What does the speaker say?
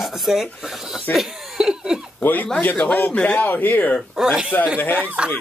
See? See? Well, you can get the whole cow here inside the Hang Suite.